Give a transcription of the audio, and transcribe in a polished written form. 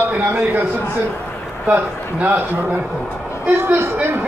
An American citizen, but not your infant. Is this infant?